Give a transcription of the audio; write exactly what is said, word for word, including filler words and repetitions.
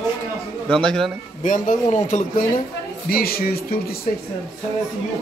Bu yandakiler ne? Bu yandaki on altılıklarını besh yuz, to'rt yuz sakson, savati yo'q.